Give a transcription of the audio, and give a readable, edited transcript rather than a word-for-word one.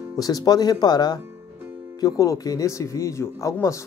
Vocês podem reparar que eu coloquei nesse vídeo algumas